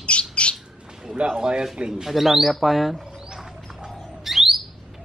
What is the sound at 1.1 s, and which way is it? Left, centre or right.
Speech, right.